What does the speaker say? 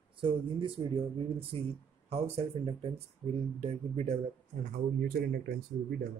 So in this video we will see how self-inductance will be developed and how mutual inductance will be developed.